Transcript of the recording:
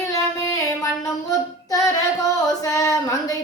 மன்னும் உத்தர கோச மங்கை.